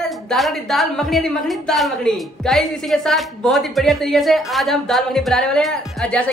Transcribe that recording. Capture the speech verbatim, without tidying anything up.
दाल दी दाल मखनी दी मखनी दाल makhani. Guys इसी के साथ बहुत ही बढ़िया तरीके से आज हम दाल मखनी बनाने वाले हैं। जैसे।